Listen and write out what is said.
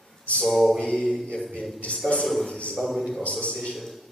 So we have been discussing with the Zimbabwe Medical Association.